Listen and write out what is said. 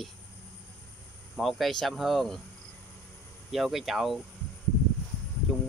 Một cây sam hương vô cái chậu trung.